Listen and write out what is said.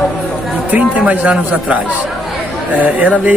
De 30 e mais anos atrás. Ela veio.